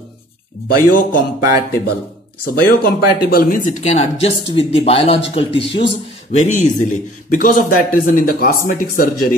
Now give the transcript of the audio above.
Biocompatible. So biocompatible means it can adjust with the biological tissues very easily. Because of that reason, in the cosmetic surgery,